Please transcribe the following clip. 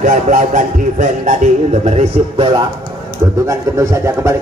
Gagal melakukan defense tadi untuk merisip bola. Keuntungan tentu saja kembali.